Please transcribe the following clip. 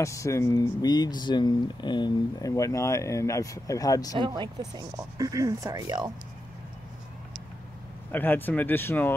And weeds and whatnot, and I've had some. I don't like this angle. Sorry, y'all. I've had some additional.